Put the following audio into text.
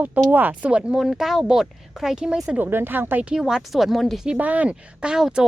ตัว สวดมนต์ 9 บท ใครที่ไม่สะดวกเดินทางไปที่วัด สวดมนต์อยู่ที่บ้าน 9 จบ